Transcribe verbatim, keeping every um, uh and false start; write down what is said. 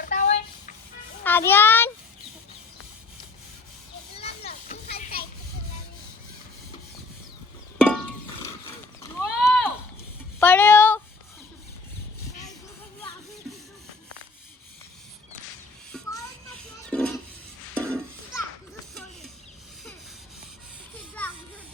આર્યન. પડ્યો.